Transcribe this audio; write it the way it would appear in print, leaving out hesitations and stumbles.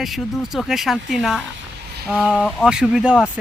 শুধু চোখের শান্তি না, অসুবিধাও আছে।